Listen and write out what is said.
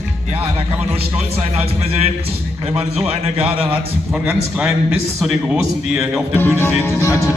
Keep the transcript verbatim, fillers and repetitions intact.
Ja, da kann man nur stolz sein als Präsident, wenn man so eine Garde hat, von ganz kleinen bis zu den Großen, die ihr hier auf der Bühne seht, sind natürlich.